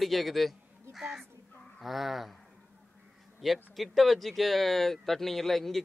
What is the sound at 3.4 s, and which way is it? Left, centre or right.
Speech, centre.